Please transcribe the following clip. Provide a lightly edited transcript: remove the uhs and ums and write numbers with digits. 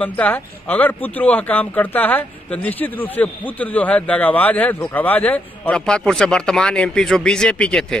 बनता है। अगर पुत्र वह काम करता है तो निश्चित रूप से पुत्र जो है दगाबाज है, धोखाबाज है। और मुजफ्फरपुर से वर्तमान एमपी जो बीजेपी के थे।